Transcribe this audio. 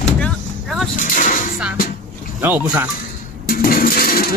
然后什么时候删？然后我不删。